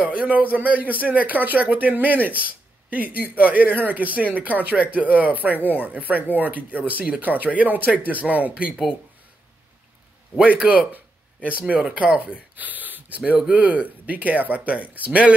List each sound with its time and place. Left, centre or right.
0.0 s a man's voice: right
10.4 s a man's voice: right